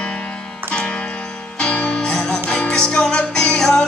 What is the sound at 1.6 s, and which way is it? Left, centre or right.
Music, left.